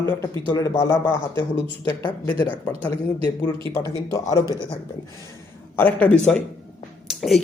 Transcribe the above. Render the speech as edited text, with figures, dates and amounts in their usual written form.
একটা পিতলের বালা বা হাতে হলুদ সুতো একটা বেঁধে রাখবার, তাহলে কিন্তু দেবগুরুর কৃপাটা কিন্তু আরও পেতে থাকবেন। আর একটা বিষয়, এই।